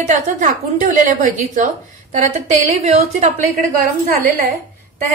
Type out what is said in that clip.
त्याचं झाकून ठेवलेलं आहे भजीचं. तर आता तेलही व्यवस्थित आपल्या इकडे गरम झालेलं आहे. तर.